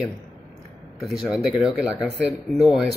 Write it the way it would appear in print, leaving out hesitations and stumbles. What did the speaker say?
Precisamente creo que la cárcel no es